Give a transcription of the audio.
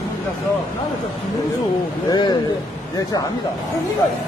이라서 나는 저 김문수. 예, 제가 압니다. 행위가.